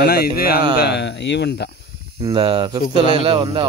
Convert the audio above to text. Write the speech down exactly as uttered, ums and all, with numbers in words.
ஆனால் இது அந்த ஈவெண்ட் தான். இந்த ஃபிஃப்த்துல வந்து.